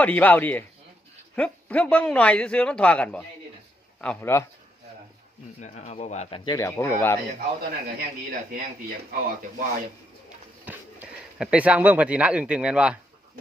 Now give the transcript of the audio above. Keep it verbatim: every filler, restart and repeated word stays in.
ดีเปล่าดีฮึบฮึบเบิ่งหน่อยซื่อๆมันทอกันบ่ เอ้าเหรอ อืมนะเอาบ่ว่ากันจักเดี๋ยวผมก็ว่า อยากเอาตัวนั้นก็แห้งดีแล้วที่แห้งที่อยากเอาออกจากบ่ออยู่ ไปสร้างเบิ่งพะทีนะอึ้งตึงแม่นบ่